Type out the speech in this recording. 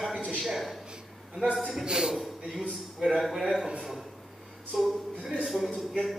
Happy to share. And that's typical of the youth where I come from. So the thing is for me to get